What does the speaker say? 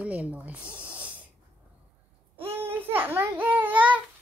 Leloy. Ini sama.